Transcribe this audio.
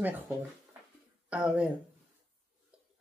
Mejor. A ver.